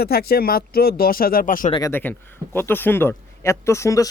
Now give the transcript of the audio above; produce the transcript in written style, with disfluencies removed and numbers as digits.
থাকছে মাত্র 10,500 টাকা। দেখেন কত সুন্দর, এত সুন্দর।